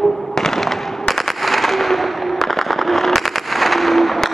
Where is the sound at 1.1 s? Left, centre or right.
Centre.